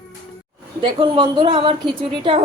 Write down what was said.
দেখুন বন্ধুরা, আমার খিচুড়িটা।